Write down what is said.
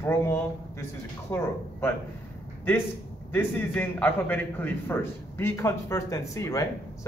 Bromo, this is chloro. But this is in alphabetically first. B comes first, then C, right? So